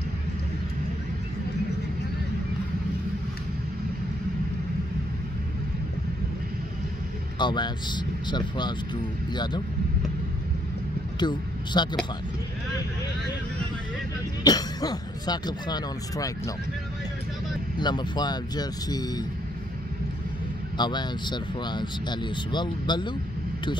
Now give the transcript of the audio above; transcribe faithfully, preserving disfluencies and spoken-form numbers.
Awais Sarfraz to Yadav to Saqib Khan. Saqib Khan on strike now. Number five, jersey Awais Sarfraz alias Ballu to.